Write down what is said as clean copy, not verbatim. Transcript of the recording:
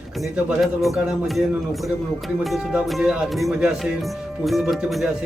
कारण इथं बऱ्याच लोकांना म्हणजे नोकरीमध्ये सुद्धा, म्हणजे आर्मीमध्ये असेल, पोलीस भरतीमध्ये असेल.